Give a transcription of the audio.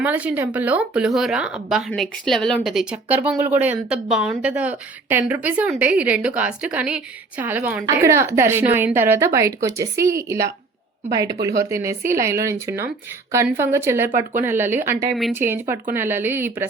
మహాలక్ష్మి టెంపుల్లో పులిహోర అబ్బా next level ఉంటుంది. చక్కెర పొంగల్ కూడా ఎంత బాగుంటుందో. 10 రూపీసే ఉంటాయి ఈ రెండు కాస్ట్, కానీ చాలా బాగుంటాయి. అక్కడ దర్శనం అయిన తర్వాత బయటకు వచ్చేసి ఇలా బయట పులిహోర తినేసి లైన్లో నించున్నాం. కన్ఫర్మ్గా చిల్లర పట్టుకొని వెళ్ళాలి, అంటే I mean change పట్టుకొని వెళ్ళాలి. ఈ.